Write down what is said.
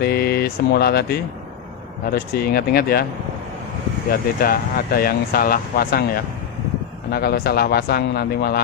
Semula tadi harus diingat-ingat ya, biar tidak ada yang salah pasang ya, karena kalau salah pasang nanti malah.